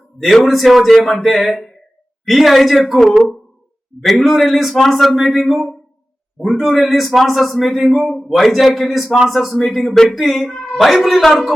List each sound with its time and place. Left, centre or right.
0.2 s a man's voice: centre